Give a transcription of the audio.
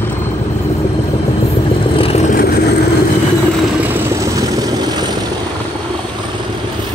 (no speech)